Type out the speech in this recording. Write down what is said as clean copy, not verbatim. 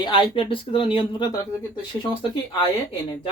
এই আইপি অ্যাড্রেসকে যারা নিয়ন্ত্রণ করে তারা সেই সংস্থা কি? IANA।